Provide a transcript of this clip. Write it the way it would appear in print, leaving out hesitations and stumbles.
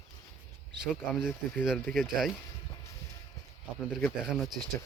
শোক, আমি যদি ভিতরের দিকে যাই আপনাদেরকে দেখানোর চেষ্টা।